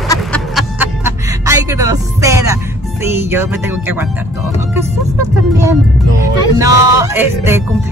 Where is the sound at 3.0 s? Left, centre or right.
Centre.